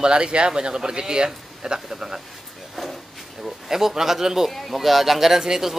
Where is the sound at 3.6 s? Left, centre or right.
Centre.